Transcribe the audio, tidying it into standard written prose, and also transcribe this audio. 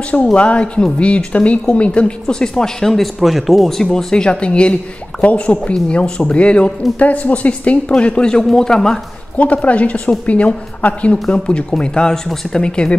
O seu like no vídeo, também comentando o que vocês estão achando desse projetor, se vocês já têm ele, qual a sua opinião sobre ele, ou até se vocês têm projetores de alguma outra marca, conta pra gente a sua opinião aqui no campo de comentários. Se você também quer ver